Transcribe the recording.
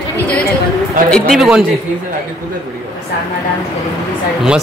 इतनी भी कौन सी? मस्त।